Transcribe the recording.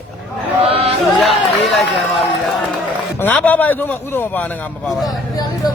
သူရအေးလိုက်ပြန်ပါပြီဗျာ။ငါပါပါဆိုမှဥတော်မပါနဲ့ငါမပါပါ။